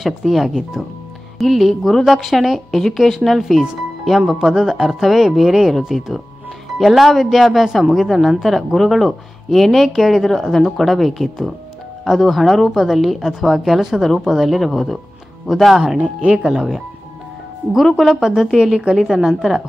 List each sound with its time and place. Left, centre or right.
0.0 s speech: centre
16.2 s speech: right
16.5 s speech: centre
17.9 s speech: centre